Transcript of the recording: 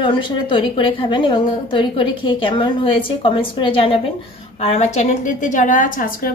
অনুসারে তৈরি করে খাবেন এবং তৈরি করে খেয়ে কেমন হয়েছে কমেন্টস করে জানাবেন। আর আমার চ্যানেলটিতে যারা সাবস্ক্রাইব